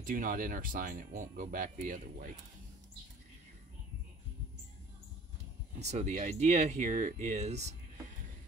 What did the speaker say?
Do not enter sign. It won't go back the other way. And so the idea here is